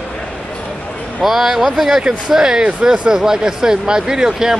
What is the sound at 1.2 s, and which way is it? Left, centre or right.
Speech, centre.